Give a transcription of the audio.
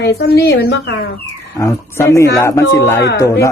ให้ซ้ำนี่แม่นบ่ค่ะ เอาซ้ำนี่ละ มันสิหลายโตเนาะ